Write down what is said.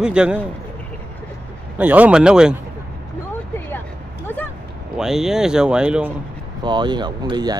Biết chân á. Nó giỏi hơn mình đó Quyền. Quậy ghê sợ quậy luôn. Phò với Ngọc cũng đi dài.